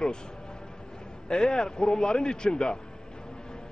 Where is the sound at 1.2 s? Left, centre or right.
Centre.